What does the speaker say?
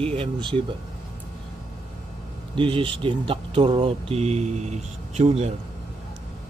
AM receiver. This is the inductor of the tuner.